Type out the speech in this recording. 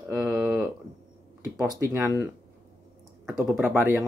di postingan atau beberapa hari yang